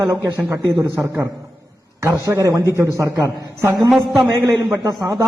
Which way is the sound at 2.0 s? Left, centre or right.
Right.